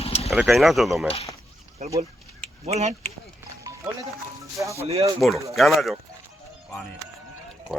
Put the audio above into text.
અરે, કઈ ના છો તમે? ચાલ, બોલ બોલ હેન. બોલો, ક્યાં ના છો? પાણી.